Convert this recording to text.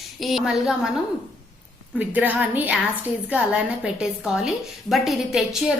ఈ నార్మల్గా మనం విగ్రహాన్ని యాస్టీజ్ గా అలానే పెట్టేసుకోవాలి. బట్ ఇది తెచ్చే